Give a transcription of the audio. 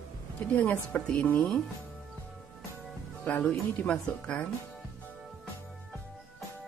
Jadi hanya seperti ini. Lalu ini dimasukkan.